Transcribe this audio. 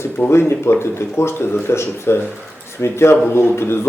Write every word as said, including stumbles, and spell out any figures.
Повинні платити кошти за те, щоб це сміття було утилізовано.